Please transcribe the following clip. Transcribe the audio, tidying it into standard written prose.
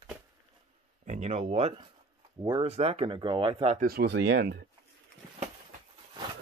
And you know what? Where is that going to go? I thought this was the end.